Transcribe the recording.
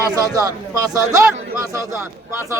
5000, 5000, 5000, 5000।